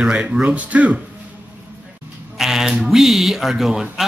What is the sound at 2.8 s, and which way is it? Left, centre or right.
A man's voice, centre.